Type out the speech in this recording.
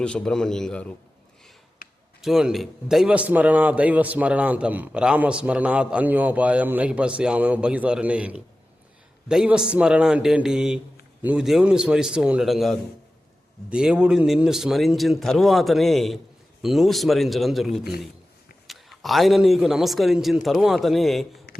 సుబ్రహ్మణ్యం గారు. చూడండి, దైవస్మరణ దైవస్మరణాంతం రామస్మరణాత్ అన్యోపాయం నహి పశ్యామో బహితరణే అని. దైవస్మరణ అంటే ఏంటి? నువ్వు దేవుణ్ణి స్మరిస్తూ ఉండడం కాదు, దేవుడు నిన్ను స్మరించిన తరువాతనే నువ్వు స్మరించడం జరుగుతుంది. ఆయన నీకు నమస్కరించిన తరువాతనే.